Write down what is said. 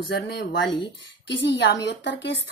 गुजरने वाली किसी याम्योत्तर के।